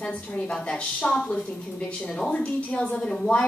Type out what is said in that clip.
Defense attorney about that shoplifting conviction and all the details of it and why.